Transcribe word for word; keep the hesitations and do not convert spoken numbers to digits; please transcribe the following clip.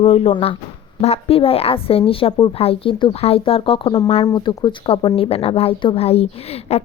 রইল না। ভাপ্পি ভাই আছে, নিশাপুর ভাই, কিন্তু ভাই তো আর কখনো মার মতো খোঁজ খবর নিবে না, ভাই তো ভাই।